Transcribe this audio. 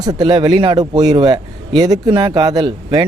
மாசத்துல வெளிநாடு போயிருவ. எதுக்குண்ணா காதல்?